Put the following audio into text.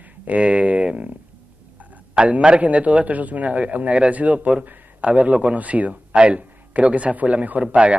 Al margen de todo esto, yo soy un agradecido por haberlo conocido a él. Creo que esa fue la mejor paga.